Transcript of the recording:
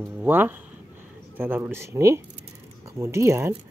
Kita taruh di sini. Kemudian